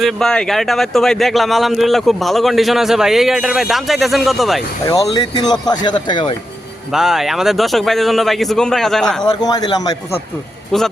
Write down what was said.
ভাই, গাড়িটা ভাই তো ভাই দেখলাম, আলহামদুলিল্লাহ খুব ভালো কন্ডিশন আছে ভাই। এই গাড়িটার ভাই দাম চাইতেছেন কত ভাই? ভাই, অনলি 3,80,000 টাকা ভাই। ভাই, আমাদের দর্শক ভাইদের জন্য ভাই কিছু কম রাখা যায় না? 5,000 কমাই দিলাম ভাই, 75।